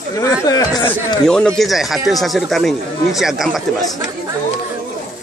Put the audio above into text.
日本の経済発展させるために日夜頑張ってます。